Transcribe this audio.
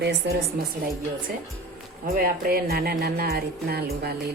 સરસ મસળાઈ ગયો છે. હવે આપણે નાના નાના આ રીતના લુવા લઈ.